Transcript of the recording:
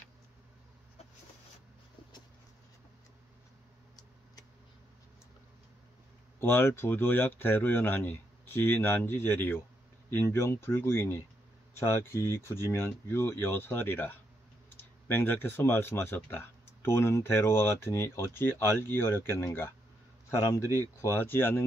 왈 부도약 대로연하니 기난지제리요 인병불구이니 자귀 구지면 유여살이라. 맹자께서 말씀하셨다. 도는 대로와 같으니 어찌 알기 어렵겠는가. 사람들이 구하지 않는